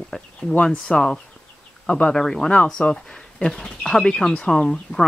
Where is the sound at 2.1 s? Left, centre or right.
Centre.